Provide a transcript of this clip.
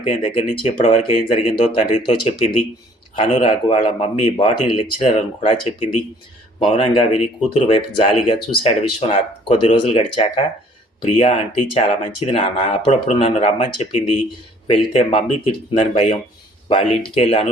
దగ్గర నుంచి ఇప్పటివరకు ఏం జరిగిందో తండ్రితో చెప్పింది. అనురాగ్ వాళ్ళ mummy botany lecturer అని కూడా చెప్పింది. మౌనంగా విని కూతురు వైపు జాలిగా చూశాడు విశ్వనాథ్. కొద్ది రోజులు గడిచాక, ప్రియా ఆంటీ చాలా మంచిది నాన్న, అప్పుడప్పుడు నన్ను రమ్మని చెప్పింది. వెళ్తే మమ్మీ తిడుతుందని భయం. వాళ్ళ ఇంటికి వెళ్ళి.